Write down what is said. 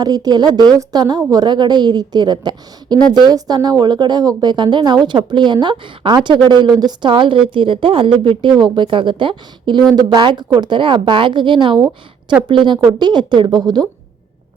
ರೀತಿ ಎಲ್ಲ ದೇವಸ್ಥಾನ ಹೊರಗಡೆ ಈ ರೀತಿ ಇರುತ್ತೆ. ಇನ್ನು ದೇವಸ್ಥಾನ ಒಳಗಡೆ ಹೋಗಬೇಕಂದ್ರೆ ನಾವು ಚಪ್ಪಲಿಯನ್ನು ಆಚೆಗಡೆ ಇಲ್ಲೊಂದು ಸ್ಟಾಲ್ ರೀತಿ ಇರುತ್ತೆ, ಅಲ್ಲಿ ಬಿಟ್ಟು ಹೋಗಬೇಕಾಗುತ್ತೆ. ಇಲ್ಲಿ ಒಂದು ಬ್ಯಾಗ್ ಕೊಡ್ತಾರೆ, ಆ ಬ್ಯಾಗ್ಗೆ ನಾವು ಚಪ್ಪಲಿನ ಕೊಟ್ಟು ಎತ್ತಿಡಬಹುದು.